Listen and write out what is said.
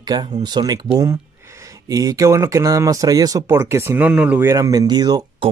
Un Sonic Boom. Y qué bueno que nada más trae eso, porque si no, no lo hubieran vendido.